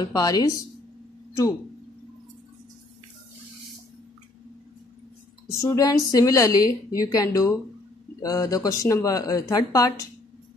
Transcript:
Power is 2. Students, similarly you can do the question number third part.